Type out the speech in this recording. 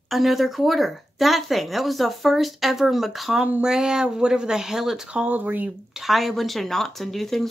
Another quarter. That thing. That was the first ever macrame, whatever the hell it's called, where you tie a bunch of knots and do things.